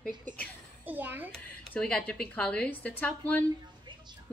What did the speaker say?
Very quick. Yeah. So we got different colors. The top one,